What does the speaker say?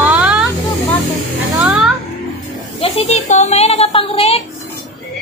Ano? Kasi dito, may nagapang-rek.